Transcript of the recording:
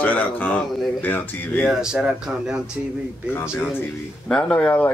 Shout out Calm Down TV. Yeah, shout out Calm Down TV, bitch. Calm Down TV. Now I know y'all like.